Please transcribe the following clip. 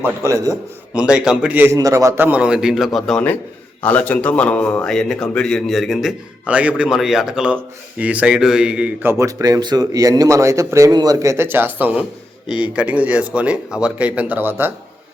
పట్టుకోలేదు. ముందు అవి కంప్లీట్ చేసిన తర్వాత మనం దీంట్లోకి వద్దామని ఆలోచనతో మనం అవన్నీ కంప్లీట్ చేయడం జరిగింది. అలాగే ఇప్పుడు మనం ఈ అటకలో ఈ సైడు ఈ కబోర్డ్స్ ఫ్రేమ్స్ ఇవన్నీ మనం అయితే ఫ్రేమింగ్ వర్క్ అయితే చేస్తాము. ఈ కటింగ్లు చేసుకొని ఆ వర్క్ అయిపోయిన తర్వాత.